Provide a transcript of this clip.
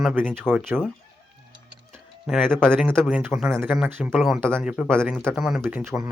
బిగించుకోవచ్చు. నేనైతే 10 రింగ్తో బిగించుకుంటున్నాను, ఎందుకంటే నాకు సింపుల్గా ఉంటుందని చెప్పి 10 రింగ్తో మనం బిగించుకుంటున్నాను.